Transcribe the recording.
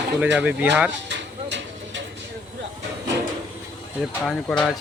চলে যাবে বিহার। এই পান করা আছে।